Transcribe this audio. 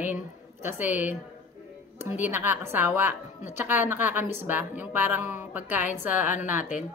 Kasi hindi nakakasawa. At saka nakakamiss ba? Yung parang pagkain sa ano natin.